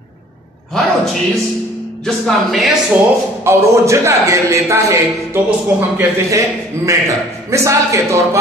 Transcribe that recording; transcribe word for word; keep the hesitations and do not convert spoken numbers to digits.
हर वो चीज जिसका मैस हो और वो जगह घेर लेता है तो उसको हम कहते हैं मैटर। मिसाल के तौर पर।